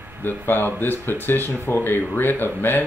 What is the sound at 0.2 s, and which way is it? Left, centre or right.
Speech, left.